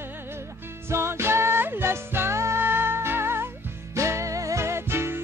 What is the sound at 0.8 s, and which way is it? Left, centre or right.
Music, right.